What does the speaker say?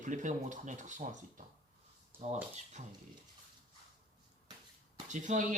플립해동 몬스터 한 장 특수할 수 있다. 나와라, 지풍에게. 지풍에게.